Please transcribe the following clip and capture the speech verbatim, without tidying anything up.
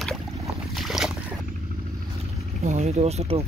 لو جی دوستو۔